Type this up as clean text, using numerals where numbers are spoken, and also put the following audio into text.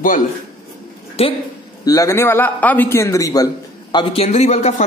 बल, ठीक, लगने वाला अभिकेंद्रीय बल, अभिकेंद्रीय बल का।